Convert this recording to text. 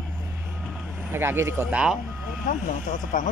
Nag-agi di Kodao?